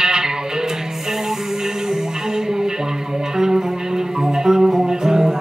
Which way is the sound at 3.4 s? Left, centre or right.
Centre.